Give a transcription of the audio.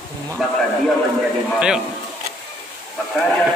Maka dia menjadi Ayo. Makanya.